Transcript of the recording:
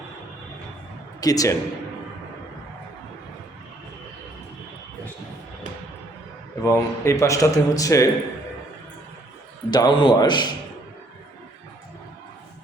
Kitchen এবং এই পাশটাতে হচ্ছে ডাউন ওয়াশ।